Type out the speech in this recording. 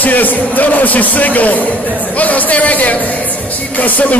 She is, don't know if she's single. Hold on, stay right there. Got something.